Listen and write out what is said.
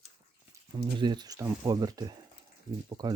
Мені здається, що там оберти він показує.